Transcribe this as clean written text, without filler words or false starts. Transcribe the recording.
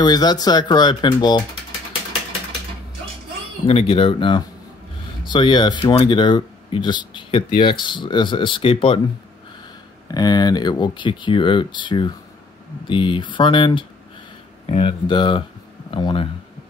Anyways, that's Zacariah Pinball. I'm gonna get out now. So yeah, if you want to get out, you just hit the X escape button and it will kick you out to the front end. And I want to